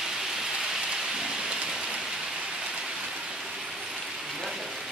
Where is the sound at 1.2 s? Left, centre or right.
Centre.